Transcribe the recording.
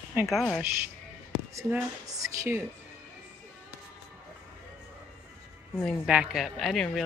Oh my gosh. See that? It's cute. Moving back up. I didn't realize.